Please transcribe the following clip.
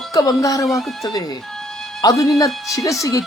ಬಂಗಾರವಾಗುತ್ತದೆ. ಅದು ನಿನ್ನ ಶಿರಸ್ಸಿಗೆ.